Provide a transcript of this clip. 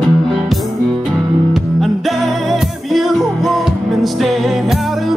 And damn you, woman, stay out of